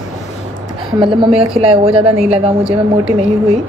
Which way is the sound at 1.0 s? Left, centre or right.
Centre.